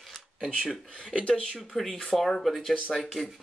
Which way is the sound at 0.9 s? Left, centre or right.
Centre.